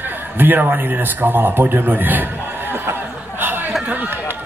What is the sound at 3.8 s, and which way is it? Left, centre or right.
Run, right.